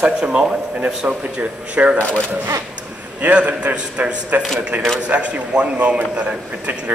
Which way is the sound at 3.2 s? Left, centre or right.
Right.